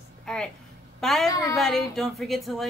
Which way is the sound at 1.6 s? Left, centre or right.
Centre.